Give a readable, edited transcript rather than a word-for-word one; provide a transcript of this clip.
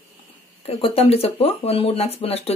ಕೊತ್ತಂಬರಿ ಸೊಪ್ಪು ಒಂದು 3-4 ಸ್ಪೂನ್ ಅಷ್ಟು.